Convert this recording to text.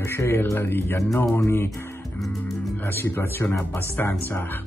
Cella, di Iannoni, la situazione è abbastanza